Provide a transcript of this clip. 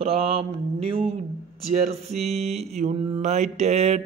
From New Jersey, United.